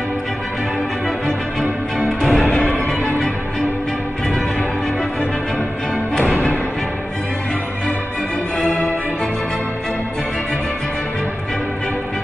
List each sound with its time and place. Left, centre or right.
2.0 s music: centre
2.3 s music: left
8.6 s music: left